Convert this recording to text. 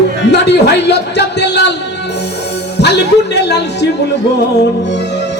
নারী হয় লজ্জাতে লাল, ফাল্গুনে লাল শিমুল বন।